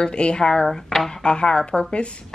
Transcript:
A higher purpose.